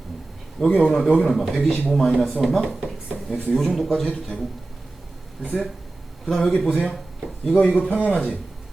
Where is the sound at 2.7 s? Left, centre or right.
Centre.